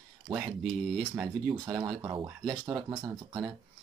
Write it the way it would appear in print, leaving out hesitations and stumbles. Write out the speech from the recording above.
واحد بيسمع الفيديو وسلام عليكم وروح، لا اشترك مثلا في القناة.